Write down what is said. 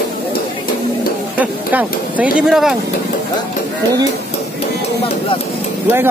Kang, sing iki piro, Kang? Hah? Sing iki 14. Dua ekor.